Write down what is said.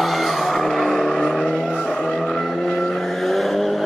(no speech)